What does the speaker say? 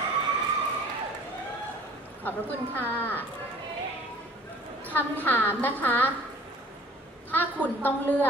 ขอบพระคุณค่ะ คำถามนะคะ ถ้าคุณต้องเลือก